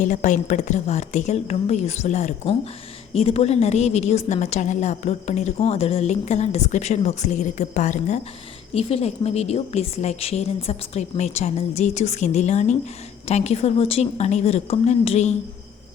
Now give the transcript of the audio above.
பயன்படுத்துகிற வார்த்தைகள் ரொம்ப யூஸ்ஃபுல்லாக இருக்கும். இது போல் நிறைய வீடியோஸ் நம்ம சேனலில் அப்லோட் பண்ணியிருக்கோம். அதோட லிங்க்கெல்லாம் டிஸ்கிரிப்ஷன் பாக்ஸில் இருக்குது, பாருங்கள். If you like my video, please like, share and subscribe my channel Jechu's Hindi Learning. Thank you for watching. அனைவருக்கும் நன்றி.